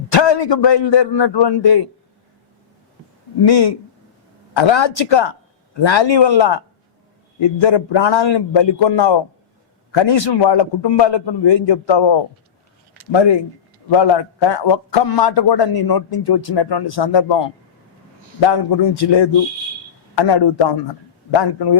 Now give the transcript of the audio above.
యుద్ధానికి బయలుదేరినటువంటి నీ అరాచక ర్యాలీ వల్ల ఇద్దరు ప్రాణాలని బలికొన్నావు. కనీసం వాళ్ళ కుటుంబాలకు నువ్వేం చెప్తావో మరి వాళ్ళ ఒక్క మాట కూడా నీ నోటి నుంచి వచ్చినటువంటి సందర్భం దాని గురించి లేదు అని అడుగుతా ఉన్నాను. దానికి నువ్వు.